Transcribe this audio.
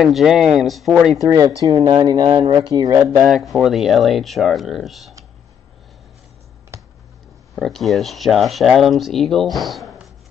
James, 43 of 299, rookie redback for the LA Chargers. Rookie is Josh Adams, Eagles.